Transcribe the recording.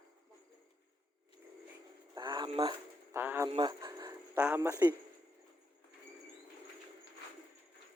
ตามมา ตามมา ตามมาสิ